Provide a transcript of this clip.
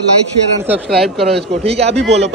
Like share and subscribe करो इसको, ठीक है? अभी बोलो।